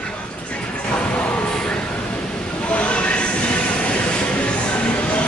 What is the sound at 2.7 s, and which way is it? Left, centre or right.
Train, left.